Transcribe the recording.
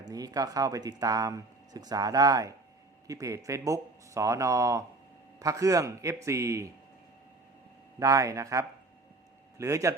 นี้ก็เข้าไปติดตามศึกษาได้ที่เพจ Facebook สอนอ พระเครื่อง FC ได้นะครับ หรือจะ